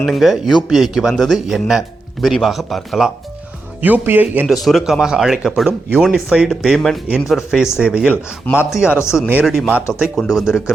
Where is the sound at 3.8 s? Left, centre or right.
Right.